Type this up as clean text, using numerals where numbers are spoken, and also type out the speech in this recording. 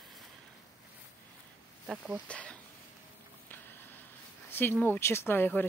Так вот. 7 числа, я говорю,